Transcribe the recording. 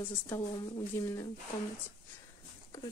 За столом у Диминой в комнате.